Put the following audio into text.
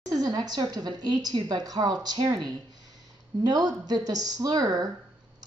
This is an excerpt of an etude by Carl Czerny. Note that the slur